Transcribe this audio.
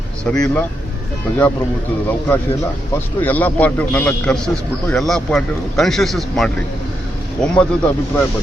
ಸರಿ ಇಲ್ಲ, ಪ್ರಜಾಪ್ರಭುತ್ವದ ಅವಕಾಶ ಇಲ್ಲ. ಫಸ್ಟು ಎಲ್ಲ ಪಾರ್ಟಿಯವ್ರನ್ನೆಲ್ಲ ಕರೆಸಿಸ್ಬಿಟ್ಟು ಎಲ್ಲ ಪಾರ್ಟಿಯವ್ರನ್ನ ಕನ್ಸೆನ್ಸಸ್ ಮಾಡಲಿ, ಒಮ್ಮತದ ಅಭಿಪ್ರಾಯ ಬರಲಿ.